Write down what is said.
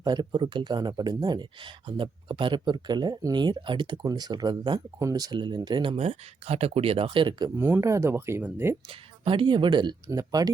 பருப்பொருட்கள் காணப்படும் தானே, அந்த பருப்பொருட்களை நீர் அடித்து கொண்டு செல்வது தான் கொண்டு செல்லல் என்று நம்ம காட்டக்கூடியதாக இருக்குது. மூன்றாவது வகை வந்து படிய விடல். இந்த